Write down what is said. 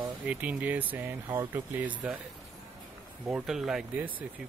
18 days and how to place the bottle like this. If you